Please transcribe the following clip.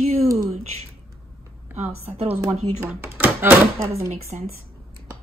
Huge. Oh, so I thought it was one huge one. Oh. That doesn't make sense.